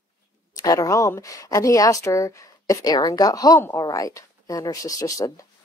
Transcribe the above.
at her home, and he asked her if Aaron got home all right. And her sister said,